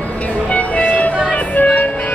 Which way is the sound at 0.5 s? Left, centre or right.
Left.